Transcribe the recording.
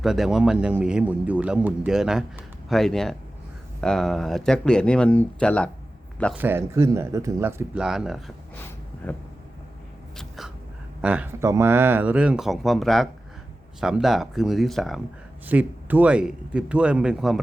แสดงว่ามันยังมีให้หมุนอยู่แล้วหมุนเยอะนะไพ่เนี้ย แจ็คเหรียญนี่มันจะหลักแสนขึ้นอ่ะจนถึงหลัก10 ล้านนะครับ อ่ะต่อมาเรื่องของความรัก สามดาบคือมือที่สาม10ถ้วย10ถ้วยมันเป็นความ